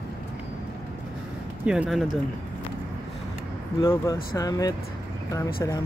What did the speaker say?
Yun, ano dun? Global Summit. Maraming salamat.